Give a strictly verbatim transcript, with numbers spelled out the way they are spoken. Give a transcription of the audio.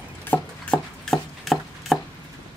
(no speech)